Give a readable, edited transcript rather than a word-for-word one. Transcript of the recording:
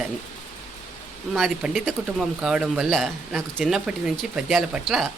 మాది పండిత కుటుంబం కావడం వల్ల నాకు చిన్నప్పటి నుంచి పద్యాల పట్ల.